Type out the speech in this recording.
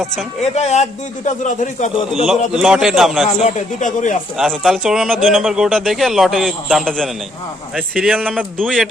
এটা 1 2 দুটা জোড়া ধরি কত? লটের দাম রাখছেন। লটে দুটা করে আছে। আচ্ছা, তাহলে চলুন আমরা 2 নম্বর গরুটা দেখে লটের দামটা জেনে নেই। ভাই, সিরিয়াল নাম্বার 2।